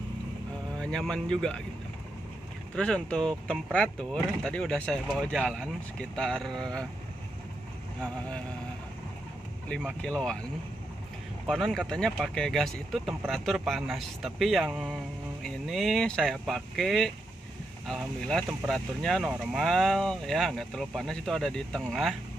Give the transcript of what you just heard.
Nyaman juga gitu. Terus untuk temperatur tadi udah saya bawa jalan sekitar 5 kiloan. Konon katanya pakai gas itu temperatur panas, tapi yang ini saya pakai alhamdulillah temperaturnya normal ya, nggak terlalu panas, itu ada di tengah.